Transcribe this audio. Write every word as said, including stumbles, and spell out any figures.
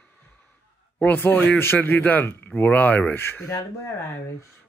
Well, I thought you said your dad were Irish. My dad were Irish.